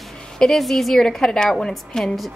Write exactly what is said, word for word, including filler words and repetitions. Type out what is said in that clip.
It is easier to cut it out when it's pinned.